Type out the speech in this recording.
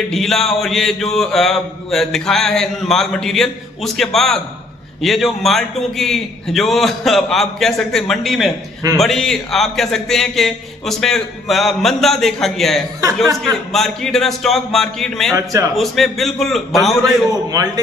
ढीला और ये जो दिखाया है माल मटेरियल, उसके बाद ये जो माल्टों की जो आप कह सकते हैं मंडी में बड़ी आप कह सकते हैं कि उसमें मंदा देखा गया है, जो उसकी मार्केट है ना, स्टॉक मार्केट में, अच्छा। उसमें बिल्कुल भाव नहीं। वो माल्टे।